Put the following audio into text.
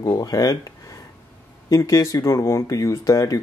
Go ahead. In case you don't want to use that, you